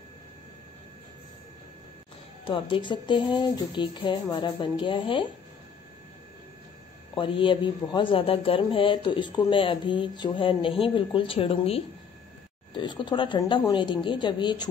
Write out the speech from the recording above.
तो आप देख सकते हैं जो केक है हमारा बन गया है और ये अभी बहुत ज़्यादा गर्म है, तो इसको मैं अभी जो है नहीं बिल्कुल छेड़ूंगी। तो इसको थोड़ा ठंडा होने देंगे। जब ये